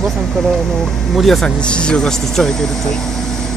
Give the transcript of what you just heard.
さんから守屋さんに指示を出していただけると。